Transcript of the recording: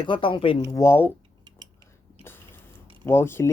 ก็ต้องเป็นวอล คิล